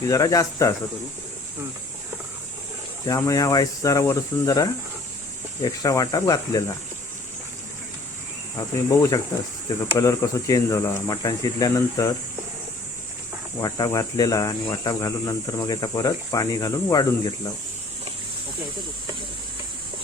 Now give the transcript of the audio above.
ती जरा जास्त असत. त्यामुळे ह्या वाईस जरा वरसून जरा एक्स्ट्रा वाटाप घातलेला. हा तुम्ही बघू शकता त्याचा कलर कसं चेंज झाला. मटण शिजल्यानंतर वाटाप घातलेला आणि वाटाप घालून नंतर मग आता परत पाणी घालून वाढून घेतलं. ओके.